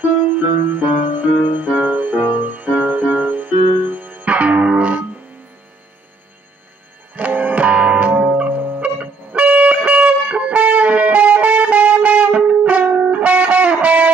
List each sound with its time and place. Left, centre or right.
0.0 s music: right
7.2 s music: right